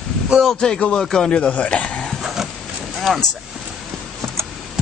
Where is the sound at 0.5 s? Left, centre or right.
Centre.